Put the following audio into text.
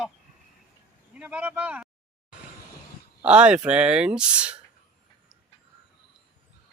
Hi friends.